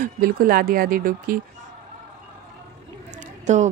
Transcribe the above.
बिल्कुल आधी आधी डुबकी। तो।